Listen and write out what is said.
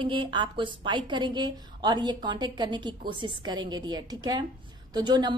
आपको स्पाइक करेंगे और ये कांटेक्ट करने की कोशिश करेंगे डियर, ठीक है। तो जो नंबर